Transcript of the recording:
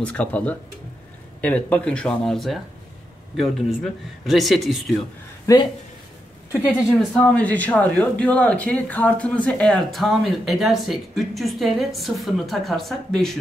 Kapalı. Evet, bakın şu an arızaya. Gördünüz mü? Reset istiyor. Ve tüketicimiz tamirci çağırıyor. Diyorlar ki kartınızı eğer tamir edersek 300 TL, sıfırını takarsak 500.